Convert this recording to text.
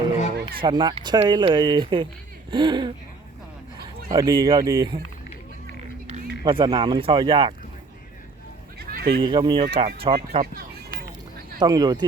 ชนะเฉยเลย เอาดีเข้าดี วาสนามันเข้ายาก ตีก็มีโอกาสช็อตครับ ต้องอยู่ที่